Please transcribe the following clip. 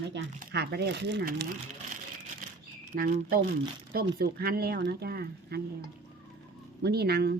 นะจ้ะ ขาดบ่ได้ก็คือหนังเนาะ หนังต้มสุกหั่นแล้วเนาะจ้า หั่นแล้ว มื้อนี้หนัง